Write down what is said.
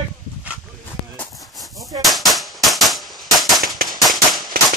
Okay.